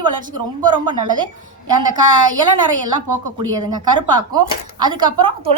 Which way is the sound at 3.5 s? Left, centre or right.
Centre.